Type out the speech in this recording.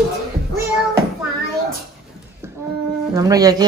We'll find. Ngamro yake.